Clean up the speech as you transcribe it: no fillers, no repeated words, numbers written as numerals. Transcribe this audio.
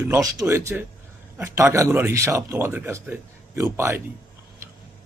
নষ্ট হয়েছে, আর টাকাগুলোর হিসাব তোমাদের কাছ থেকে কেউ পায়নি।